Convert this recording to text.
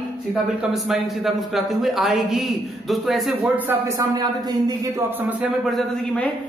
Sita will come smiling, Sita मुस्कुराते हुए आएगी। दोस्तों ऐसे वर्ड्स आपके सामने आते थे हिंदी के तो आप समस्या में पड़ जाते थे कि मैं